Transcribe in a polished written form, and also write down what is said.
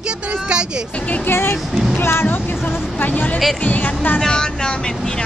Aquí a tres calles. Que quede claro que son los españoles que llegan tarde. No, no, mentira.